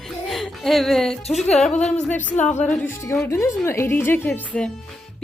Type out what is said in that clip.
Evet. Çocuklar, arabalarımızın hepsi lavlara düştü. Gördünüz mü? Eriyecek hepsi.